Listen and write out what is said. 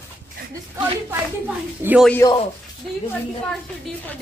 Disqualified Dipanshu. Yo yo. D for Dipanshu, D for.